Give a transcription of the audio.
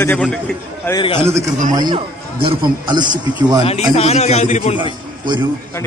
അനധികൃതമായി ഗർഭം അലസിപ്പിക്കുവാൻ അനുവദിക്കാതിരിക്കുക ഒരു.